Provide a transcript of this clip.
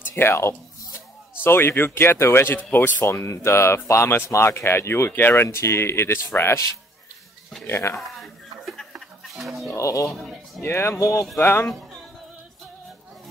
Tell. So if you get the vegetables from the farmers market, you will guarantee it is fresh. Yeah. So yeah, more of them.